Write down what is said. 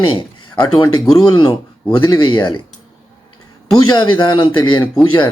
అటువంటి గురువులను వదిలివేయాలి. పూజా విధానం తెలియని పూజారి.